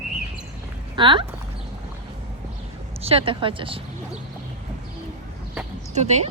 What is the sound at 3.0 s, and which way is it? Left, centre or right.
Speech, centre.